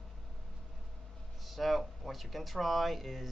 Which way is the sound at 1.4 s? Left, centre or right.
Centre.